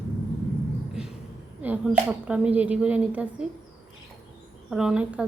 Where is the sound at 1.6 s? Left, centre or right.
Centre.